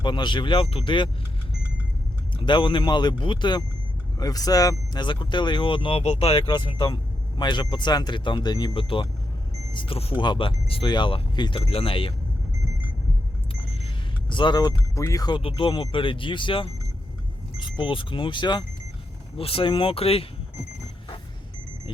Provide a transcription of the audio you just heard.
Понаживляв туди, де вони мали бути. І все, закрутили його одного болта, якраз він там майже по центрі, там, де нібито строфуга би стояла, фільтр для неї. Зараз от поїхав додому, передівся, сполоскнувся, бо все й мокрий.